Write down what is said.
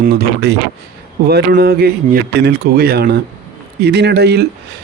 ന്നതോടെ വരുണാകെ ഞെട്ടി നിൽക്കുകയാണ്. ഇതിനിടയിൽ.